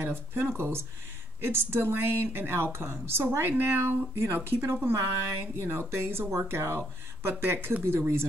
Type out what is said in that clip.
Of Pentacles, it's delaying an outcome. So right now, you know, keep an open mind, you know, things will work out, but that could be the reason.